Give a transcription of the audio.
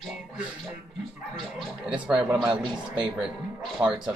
And this is probably one of my least favorite parts of